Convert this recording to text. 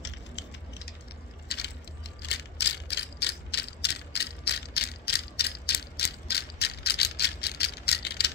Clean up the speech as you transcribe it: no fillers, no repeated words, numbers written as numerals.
(no speech)